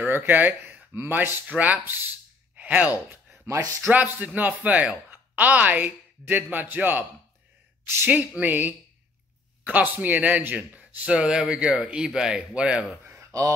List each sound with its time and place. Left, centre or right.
0.0 s a sound: right
1.0 s speech: right
1.5 s speech: right
7.8 s speech: right
8.4 s speech: right
13.0 s a sound: right
13.3 s speech: right